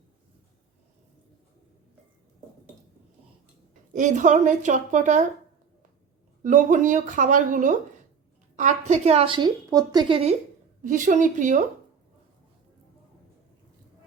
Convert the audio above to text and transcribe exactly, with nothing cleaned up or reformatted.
এই ধরনের চটপটা লোভনীয় খাবারগুলো আট থেকে আশি প্রত্যেকেরই ভীষণই প্রিয়।